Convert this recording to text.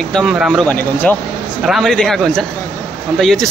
एकदम राम्रो भनेको हुन्छ, राम्ररी देखाएको हुन्छ। अन्त यो चाहिँ।